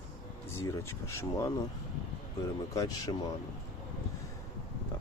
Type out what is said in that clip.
Зірочка Shimano, перемикач Shimano. Так.